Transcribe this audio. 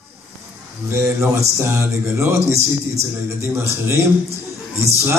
ולא רצתה לגלות, ניסיתי אצל הילדים האחרים. ישראל.